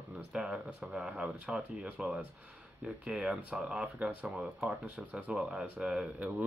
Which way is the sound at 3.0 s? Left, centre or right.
Right.